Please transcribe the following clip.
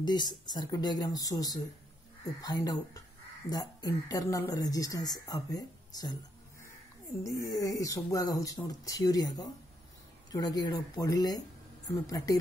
This circuit diagram shows to find out the internal resistance of a cell. ଏ ସବୁ ଆଗ ହେଉଛି ତମର theory ଆଗ, ଯୋଉଟାକି ଏଇଟା ପଢ଼ିଲେ ଆମେ ପ୍ରାକ୍ଟିକାଲ।